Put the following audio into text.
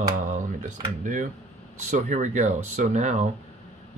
Let me just undo. So here we go. So now